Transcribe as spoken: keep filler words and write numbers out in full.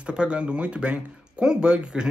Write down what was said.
Está pagando muito bem. Com o bug que a gente